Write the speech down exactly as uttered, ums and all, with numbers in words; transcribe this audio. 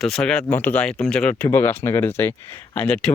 तर सगळ्यात महत्त्वाचं आहे, तुमच्याकडे ठिबक असणं गरजेचं आहे. आणि जर ठिबक.